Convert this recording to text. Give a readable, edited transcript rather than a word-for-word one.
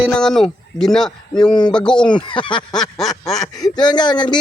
Ng ano, yung bagoong. So yun guys, hanggang dito.